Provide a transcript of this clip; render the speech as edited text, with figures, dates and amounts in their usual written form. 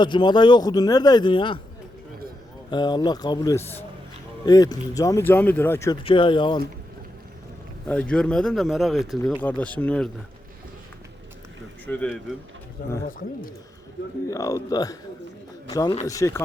Cuma'da yokudun. Neredeydin ya? He, Allah kabul etsin. Evet, cami camidir ha. Köprüköy ha yavan. He, görmedim de merak ettim dedim kardeşim nerede? Köydeydim. Ya o da can şey.